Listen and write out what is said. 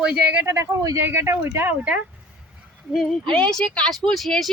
ওই জায়গাটা দেখো, ওই জায়গাটা, ওইটা ওইটা। আরে সে কাশফুল শেষই।